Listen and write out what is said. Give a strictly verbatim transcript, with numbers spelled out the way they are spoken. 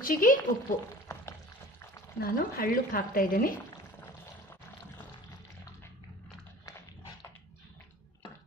ರುಚಿಗೆ ಉಪ್ಪು. ನಾನು ಹಳ್ಳುಪ್ಪು ಹಾಕ್ತಾ ಇದ್ದೀನಿ.